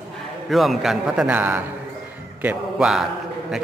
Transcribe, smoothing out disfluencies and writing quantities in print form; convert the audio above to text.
ร่วมกันพัฒนา เก็บกวาด